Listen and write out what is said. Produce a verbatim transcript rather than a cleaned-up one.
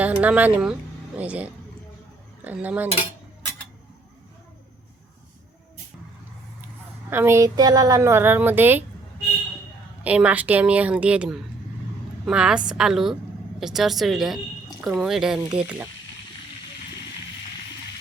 এখন নামা নিম, এই যে নামা নিম। আমি এই তেলালা নড়ার মধ্যে এই মাছটি আমি এখন দিয়ে দিম। মাছ আলু চচ্চড়িটা করবো, এটা আমি দিয়ে দিলাম।